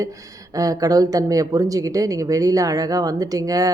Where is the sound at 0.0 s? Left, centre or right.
Right.